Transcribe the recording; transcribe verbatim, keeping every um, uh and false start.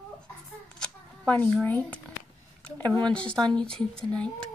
Funny, right? Everyone's just on YouTube tonight.